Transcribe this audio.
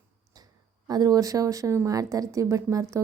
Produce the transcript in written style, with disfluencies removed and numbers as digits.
ಆದರೂ ವರ್ಷ ವರ್ಷವೂ ಮಾಡ್ತಾಯಿರ್ತೀವಿ, ಬಟ್.